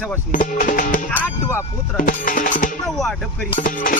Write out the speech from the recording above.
सवासणी, आठवा पुत्र, नववा डबकरी.